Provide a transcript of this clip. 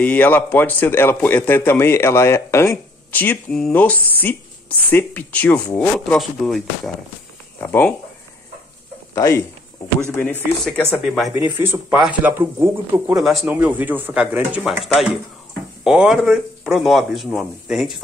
E ela pode ser, ela até também, ela é antinociceptivo. Ô, troço doido, cara. Tá bom? Tá aí. Alguns benefícios. Você quer saber mais benefícios? Parte lá pro Google e procura lá, senão meu vídeo vai ficar grande demais. Tá aí. Ora Pronobis o nome. Tem gente que